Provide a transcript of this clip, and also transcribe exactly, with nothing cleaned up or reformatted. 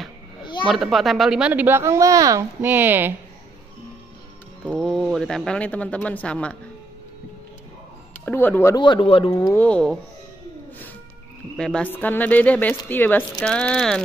Iya. Mau ditempel tempel di mana? Di belakang, Bang. Nih. Tuh, ditempel nih teman-teman sama. Aduh, aduh, aduh, aduh, aduh. Bebaskan deh deh, Besti, bebaskan.